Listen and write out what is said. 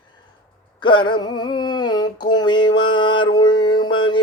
கரம் குவிவார் உள்மகிழ.